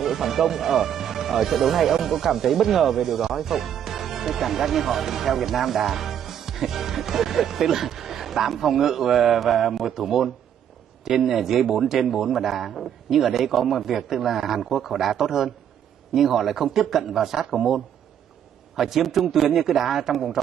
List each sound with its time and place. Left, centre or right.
0.0 s speech: centre